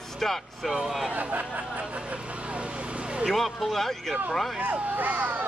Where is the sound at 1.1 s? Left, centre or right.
Right.